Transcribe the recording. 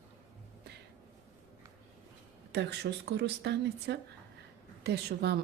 Так що скоро станеться? Те, що вам.